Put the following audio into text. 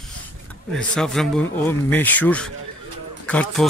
Ve Safranbolu'nun o meşhur kartpostal.